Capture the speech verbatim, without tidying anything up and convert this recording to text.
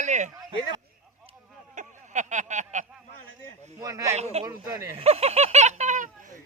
นี่ ม่วนให้ผู้คนตัวนี่